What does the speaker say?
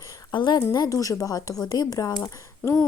Але не дуже багато води брала. Ну,